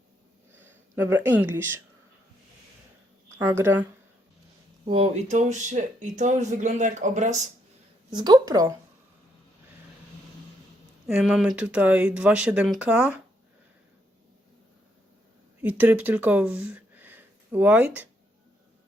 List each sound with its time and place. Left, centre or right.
0.9 s speech: centre
3.3 s speech: centre
4.9 s speech: centre
11.0 s speech: centre
15.6 s speech: centre